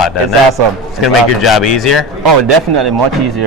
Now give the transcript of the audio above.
It's awesome. It's going to make your job easier? Oh, definitely much easier.